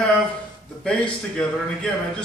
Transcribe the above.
Have the base together, and again, I just